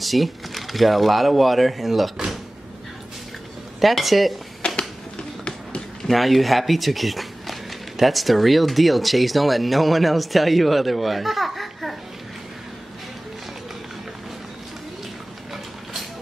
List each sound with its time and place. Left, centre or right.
0.0 s speech: centre
3.8 s speech: centre
4.6 s a sound: left
6.0 s speech: centre
15.5 s vehicle: centre